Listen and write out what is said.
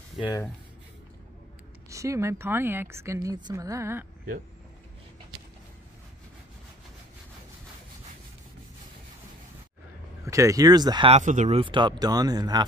Yeah. Shoot, my Pontiac's gonna need some of that. Yep. Okay, here's the half of the rooftop done and half